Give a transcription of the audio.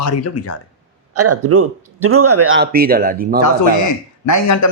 ဘာတွေလုပ်နေကြလဲ။ အဲ့ဒါသူတို့ကပဲအားပေးတာလားဒီမှာ။ ဒါဆိုရင်နိုင်ငံတ